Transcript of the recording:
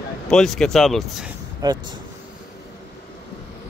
Poljske tablice, eto.